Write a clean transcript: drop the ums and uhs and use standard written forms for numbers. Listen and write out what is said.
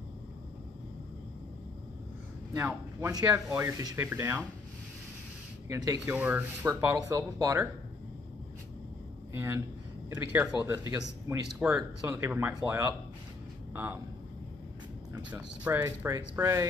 Now, once you have all your tissue paper down, you're going to take your squirt bottle filled with water, and you have to be careful with this because when you squirt, some of the paper might fly up. I'm just going to spray, spray, spray.